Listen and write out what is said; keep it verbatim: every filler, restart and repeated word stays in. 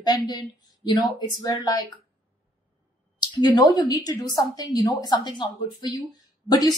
Dependent. You know, it's where like, you know, you need to do something, you know, something's not good for you, but you